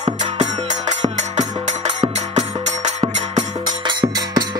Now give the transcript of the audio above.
(no speech)